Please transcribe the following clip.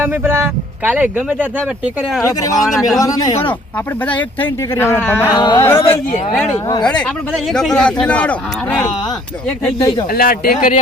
અમે પેલા કાલે ગમે ત્યાં થાય ટેકરિયા ટેકરીવાળાને મેલવાના નહીં. કરો, આપણે બધા એક થઈને ટેકરી બરોબર. રેડી. રેડી. આપણે બધા એક થઈ લો, હાથ મિલાવડો. રેડી. એક થઈ ગઈ. એટલે આ ટેકરિયા.